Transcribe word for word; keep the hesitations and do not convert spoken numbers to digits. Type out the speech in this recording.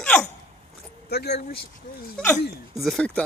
Tak jakbyś kogoś bił. Z efektami.